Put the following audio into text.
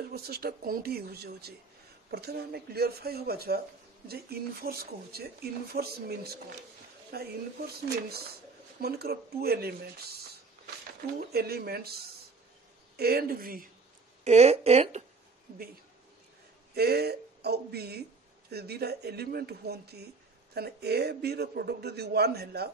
ପ୍ରୋସେସଟା କେଉଁଠି ୟୁଜ୍ ହେଉଛି? ପ୍ରଥମେ ଆମେ କ୍ଲିୟରଫାଇ ହେବା ଛୁଆ ଯେ ଇନଭର୍ସ କହୁଛେ, ଇନଭର୍ସ ମିନ୍ସ କ'ଣ ନା, ଇନଭର୍ସ ମିନ୍ସ ମନେକର two elements A and B, A and B, A ଆଉ ବି ଯଦି ଦୁଇଟା ଏଲିମେଣ୍ଟ ହୁଅନ୍ତି, ତାହେଲେ ଏ ବି ର ପ୍ରଡକ୍ଟ ଯଦି ୱାନ୍ ହେଲା।